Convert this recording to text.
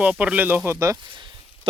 वापरलेलं होतं.